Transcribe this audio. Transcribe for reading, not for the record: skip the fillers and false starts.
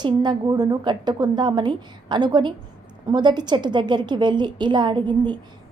చిన్న గూడును కట్టుకుందామని అనుకొని మొదటి చెట్టు దగ్గరికి వెళ్ళి ఇలా అడిగింది.